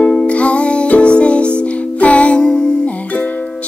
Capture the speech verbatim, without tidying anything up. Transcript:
'Cause this energy.